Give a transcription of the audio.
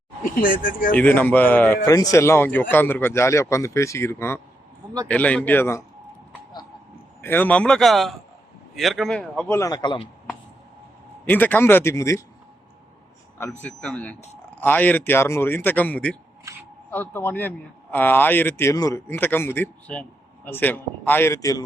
இது நம்ம ஃப்ரெண்ட்ஸ் எல்லாம் இங்கே உட்காந்துருக்கோம், ஜாலியாக உட்காந்து பேசிக்கிருக்கோம். எல்லாம் இந்தியா தான். இது மம்லக்கா ஏற்கனவே அவ்வளோ கலாம். இந்த கம் ராத்திப் முதிர்? 1600. 1600. இந்த கம் முதிர்? 1800. 1700. இந்த கம் முதிர்? சேம். சேம் 1700.